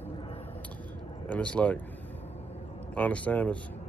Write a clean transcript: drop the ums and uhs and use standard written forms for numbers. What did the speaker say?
And it's like, I understand if